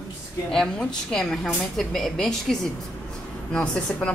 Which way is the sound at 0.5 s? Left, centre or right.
Centre.